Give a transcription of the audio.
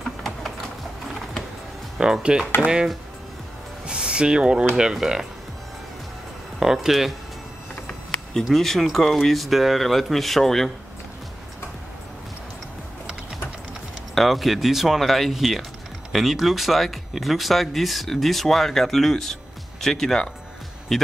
Okay, and see what we have there. Okay, ignition coil is there. Let me show you. Okay, this one right here, and it looks like this wire got loose. Check it out. It